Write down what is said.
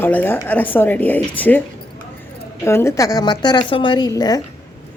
அவ்வளோதான், ரசம் ரெடி ஆயிடுச்சு. வந்து மற்ற ரசம் மாதிரி இல்லை.